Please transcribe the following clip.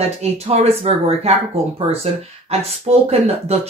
That a Taurus, Virgo, or Capricorn person had spoken the